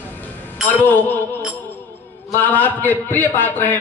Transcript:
और वो महाभारत के प्रिय पात्र हैं।